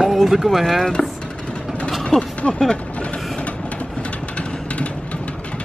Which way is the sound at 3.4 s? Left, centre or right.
Left.